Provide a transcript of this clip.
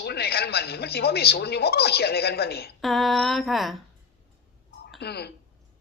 ศูนย์ให้กันบัดนี้ มันสิบ่มีศูนย์อยู่บ่ เขียนให้กันบัดนี้ ค่ะ